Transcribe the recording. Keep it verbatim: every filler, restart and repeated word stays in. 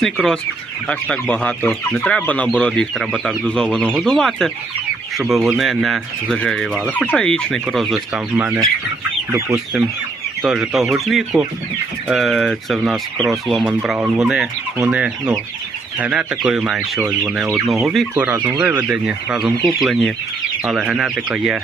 Крос аж так багато не треба, наоборот, їх треба так дозовано годувати, щоб вони не зажирівали. Хоча яєчний крос ось там в мене, допустимо, теж того ж віку. Е, Це в нас крос Ломан Браун. Вони, вони ну, генетикою менші, ось вони одного віку, разом виведені, разом куплені, але генетика є.